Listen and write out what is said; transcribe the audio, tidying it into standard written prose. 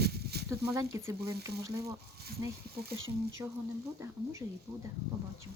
Тут маленькі цибулинки, можливо, з них і поки що нічого не буде, а може і буде, побачимо.